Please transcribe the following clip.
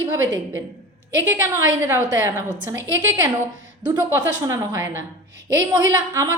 কিভাবে দেখবেন? একে কেন আইনের আওতায় আনা হচ্ছে না? একে কেন দুটো কথা শোনানো হয় না? এই মহিলা আমাকে।